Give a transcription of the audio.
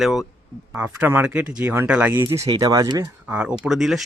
After market যে হর্নটা লাগিয়েছি সেইটা বাজবে, আর ওপরে দিলে।